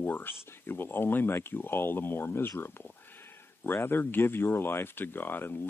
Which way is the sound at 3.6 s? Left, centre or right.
Left.